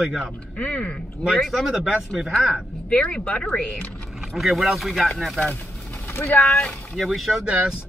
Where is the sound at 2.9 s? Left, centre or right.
Left.